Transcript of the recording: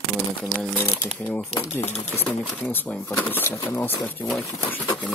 Вы на канале Левот Михаилов Владимир. Будьте с нами, как мы с вами. Подписывайтесь на канал, ставьте лайки, пишите комментарии.